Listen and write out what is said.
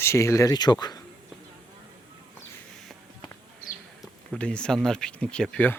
Şehirleri çok. Burada insanlar piknik yapıyor.